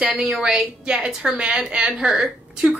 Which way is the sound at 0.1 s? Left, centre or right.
Centre.